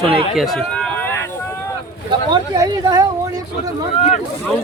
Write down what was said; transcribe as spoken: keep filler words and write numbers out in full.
ને એક્યાસી. આવી જાય.